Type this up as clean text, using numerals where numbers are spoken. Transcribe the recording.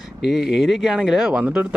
ഈ ഏരിയയൊക്കെ ആണെങ്കിൽ വന്നിട്ടൊരു